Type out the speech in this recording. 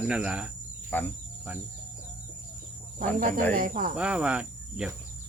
นั่นล่ะ ฝัน ฝัน ฝันว่าจังไดพ่อ ว่าอยาก